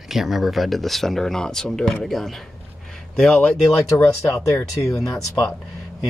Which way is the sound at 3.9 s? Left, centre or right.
Left.